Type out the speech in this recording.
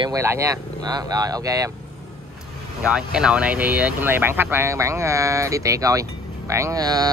Em quay lại nha. Đó, rồi ok em. Rồi cái nồi này thì trong này bạn khách bạn đi tiệc rồi, bạn.